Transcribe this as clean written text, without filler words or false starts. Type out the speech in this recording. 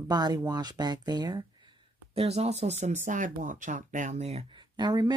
Body wash back there. There's also some sidewalk chalk down there. Now remember,